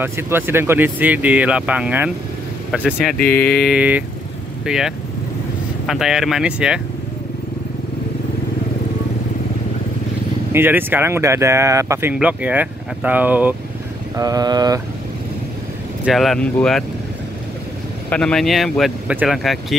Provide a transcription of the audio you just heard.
Situasi dan kondisi di lapangan, persisnya di itu ya, Pantai Air Manis ya. Ini jadi sekarang udah ada paving block ya, atau jalan buat apa namanya, buat berjalan kaki.